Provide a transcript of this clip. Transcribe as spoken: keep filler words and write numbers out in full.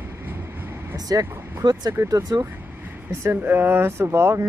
Ein sehr kurzer Güterzug. Es sind äh, so Wagen.